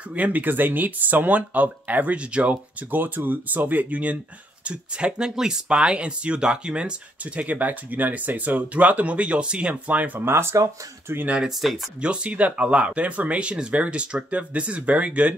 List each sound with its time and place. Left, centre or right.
0.1 s speech: right
10.2 s speech: right
11.4 s speech: centre
12.0 s speech: centre